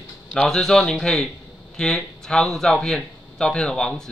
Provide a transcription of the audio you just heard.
老师说您可以贴插入照片，照片的网址。